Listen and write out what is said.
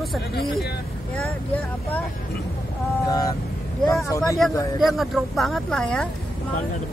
Sedih ya, dia apa Dan dia ngedrop banget lah ya.